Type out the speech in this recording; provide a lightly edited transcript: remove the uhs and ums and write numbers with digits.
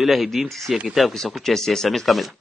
Ilaahay diintiisa iyo kitaabkiisa ku jeesjeesa mid ka mid ah.